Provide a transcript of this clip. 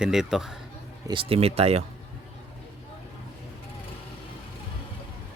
Dito. Estimate tayo.